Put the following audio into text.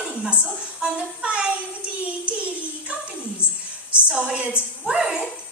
Muscle on the 5D TV companies. So it's worth.